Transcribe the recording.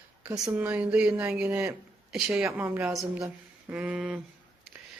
Kasım ayında yeniden gene şey yapmam lazımdı.